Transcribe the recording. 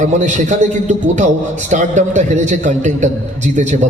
মানে সেখানে কিন্তু কোথাও স্টারডামটা হেরেছে, কন্টেন্টটা জিতেছে বা।